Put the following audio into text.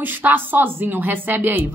Está sozinho, recebe aí.